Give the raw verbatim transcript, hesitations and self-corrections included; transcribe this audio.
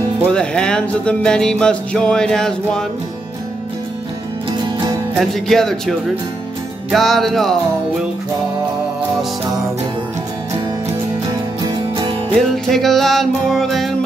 For the hands of the many must join as one. And together, children, God and all will cross our river. It'll take a lot more than